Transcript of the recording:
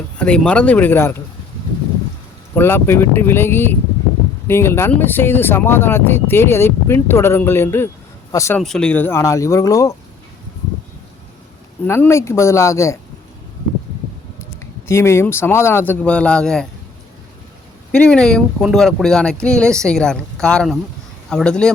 அதை மறந்து விடுகிறார்கள். பொல்லாப்பை விட்டு விலகி நீங்கள் நன்மை செய்து சமாதானத்தை தேடி அதை பின்தொடருங்கள் என்று வசனம் சொல்லுகிறது. ஆனால் இவர்களோ நன்மைக்கு பதிலாக தீமையும் சமாதானத்துக்கு பதிலாக பிரிவினையும் கொண்டு வரக்கூடியதான கிரியைகளை செய்கிறார்கள். காரணம், அவரிடத்திலே.